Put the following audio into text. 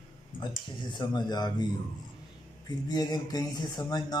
अच्छे से समझ आ गई होगी। फिर भी अगर कहीं से समझ ना।